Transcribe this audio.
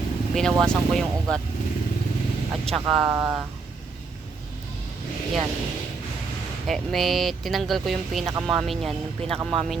Binawasan ko yung ugat. At saka, yan. Eh, may tinanggal ko yung pinakamami niyan. Yung pinakamami.